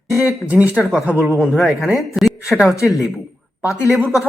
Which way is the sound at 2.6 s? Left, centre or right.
Left.